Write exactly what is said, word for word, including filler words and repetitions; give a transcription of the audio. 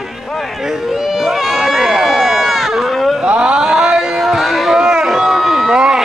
Vai!